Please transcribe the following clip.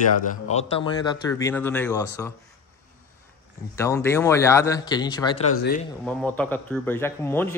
Olha o tamanho da turbina do negócio, ó. Então dê uma olhada que a gente vai trazer uma motoca turbo aí, já que um monte de